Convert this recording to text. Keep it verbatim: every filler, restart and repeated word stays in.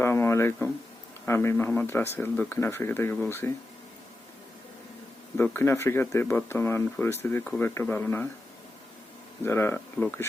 আসসালামু আলাইকুম, আমি মোহাম্মদ রাসেল দক্ষিণ আফ্রিকা থেকে বলছি। দক্ষিণ আফ্রিকাতে বর্তমান পরিস্থিতি খুব একটা ভালো না। যারা লোকেশন।